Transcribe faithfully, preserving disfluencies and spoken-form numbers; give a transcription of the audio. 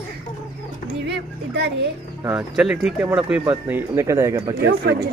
दीवे इधर है। हाँ चलिए ठीक है हमारा कोई बात नहीं, निकल आएगा बाकी ऐसे भी।